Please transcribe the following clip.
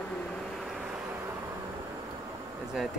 Bây giờ.